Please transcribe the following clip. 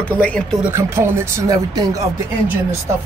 Circulating through the components and everything of the engine and stuff.